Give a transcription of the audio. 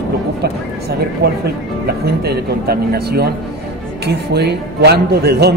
Preocupa saber cuál fue la fuente de contaminación, qué fue, cuándo, de dónde.